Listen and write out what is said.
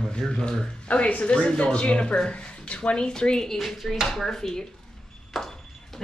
Here's our Okay, so this is the Juniper, 2383 square feet.